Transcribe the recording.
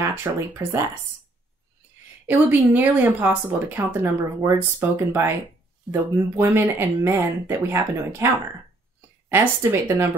Naturally possess. It would be nearly impossible to count the number of words spoken by the women and men that we happen to encounter, estimate the number